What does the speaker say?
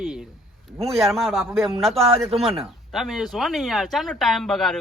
હું યાર, મારા બાપુ બે નતો આવે તો મને. તમે છો ને યાર, ચાનો ટાઈમ બગાડ્યો.